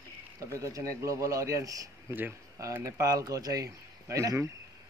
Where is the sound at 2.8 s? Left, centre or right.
Right.